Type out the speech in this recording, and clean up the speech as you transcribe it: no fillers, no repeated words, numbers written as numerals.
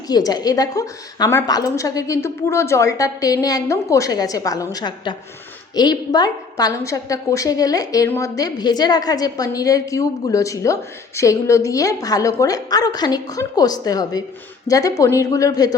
শুকিয়ে যায়। এ দেখো, আমার পালং শাকের কিন্তু পুরো জলটা টেনে একদম কষে গেছে পালং শাকটা। এইবার পালং শাকটা কষে গেলে এর মধ্যে ভেজে রাখা যে পনিরের কিউবগুলো ছিল সেগুলো দিয়ে ভালো করে আরও খানিকক্ষণ কষতে হবে, যাতে পনিরগুলোর ভেতর।